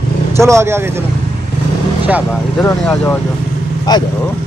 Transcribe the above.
चलो आगे आगे चलो, शाबाश, इधर नहीं, आ जाओ आ जाओ आ जाओ।